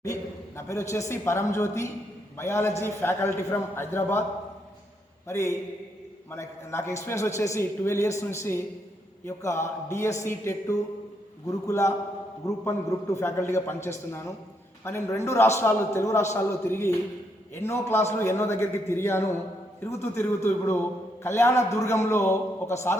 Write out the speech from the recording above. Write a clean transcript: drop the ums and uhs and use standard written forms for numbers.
నా పేరు వచ్చేసి Paramjyothi, biology faculty from Hyderabad. మరి నాకు ఎక్స్పీరియన్స్ వచ్చేసి 12 ఇయర్స్ నుంచి ఈ యొక్క DSC, TET, Gurukula, group 1, group 2 ఫ్యాకల్టీగా పనిచేస్తున్నాను. మరి నేను రెండు రాష్ట్రాలు, తెలుగు రాష్ట్రాల్లో తిరిగి ఎన్నో క్లాసులు ఎన్నో దగ్గరికి తిరిగాను. తిరుగుతూ తిరుగుతూ ఇప్పుడు కళ్యాణ దుర్గంలో ఒక సార్.